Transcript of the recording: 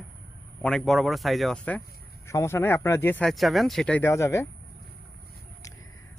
অনেক বড় বড় সাইজও আছে, সমস্যা নেই, আপনারা যে সাইজ চাবেন সেটাই দেওয়া যাবে।